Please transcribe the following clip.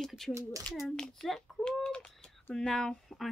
Pikachu and Zekrom. And now I